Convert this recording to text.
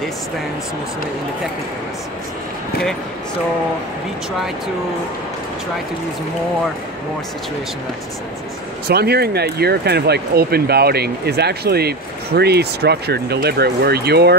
Distance, also in the technical lessons. Okay, so we try to use more situational exercises. So I'm hearing that your kind of like open bouting is actually pretty structured and deliberate, where your